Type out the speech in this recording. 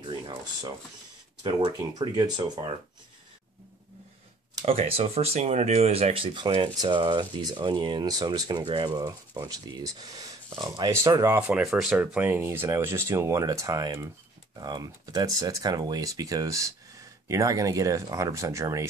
greenhouse. So it's been working pretty good so far. Okay, so the first thing I'm going to do is actually plant these onions. So I'm just going to grab a bunch of these. I started off when I first started planting these, and I was just doing one at a time. But that's kind of a waste because you're not going to get a 100% germination.